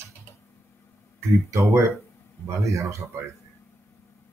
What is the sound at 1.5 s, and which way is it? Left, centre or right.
Speech, right.